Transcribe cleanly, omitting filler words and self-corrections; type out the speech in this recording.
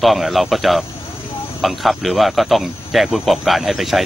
ต้องเราก็จะ บังคับหรือว่าก็ต้องแจ้งผู้ประกอบการให้ไปใช้